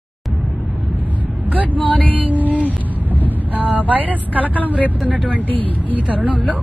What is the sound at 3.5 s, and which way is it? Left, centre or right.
Speech, right.